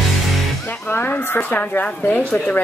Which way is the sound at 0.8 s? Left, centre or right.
Left.